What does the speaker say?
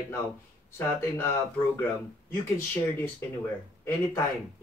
Now sa ating program, you can share this anywhere, anytime.